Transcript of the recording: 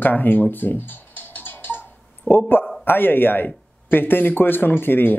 Carrinho aqui. Opa! Ai, ai, ai. Apertei em coisa que eu não queria.